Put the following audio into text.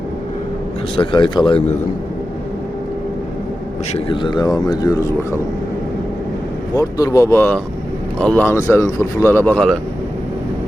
Kısa kayıt alayım dedim. Bu şekilde devam ediyoruz bakalım. Ford'dur baba. Allah'ını sevin, fırfırlara bak hele.